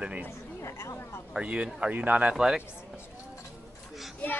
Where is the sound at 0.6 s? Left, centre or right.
Left.